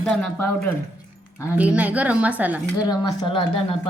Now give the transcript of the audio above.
धना पावडर आणि नाही, गरम मसाला. गरम मसाला, धना.